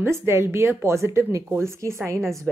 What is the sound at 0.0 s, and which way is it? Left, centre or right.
A woman's voice, right.